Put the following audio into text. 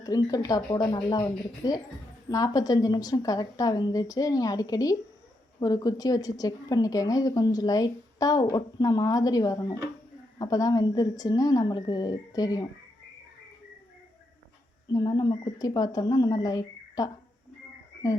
Crinkle டாப்போட நல்லா வந்திருக்கு. 45 நிமிஷம் கரெக்டாக வெந்துச்சு. நீங்கள் அடிக்கடி ஒரு குச்சி வச்சு செக் பண்ணிக்கோங்க. இது கொஞ்சம் லைட்டாக ஒட்டின மாதிரி வரணும். அப்போ தான் வெந்துருச்சுன்னு நம்மளுக்கு தெரியும். இந்த மாதிரி நம்ம குத்தி பார்த்தோம்னா இந்த மாதிரி லைட்டாக.